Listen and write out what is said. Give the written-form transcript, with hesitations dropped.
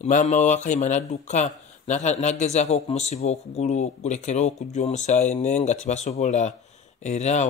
Maama wa Kayima n'adduka n'agezaako okumusiba okugulu gulekere okujja omusaayi, naye nga tebasobola era.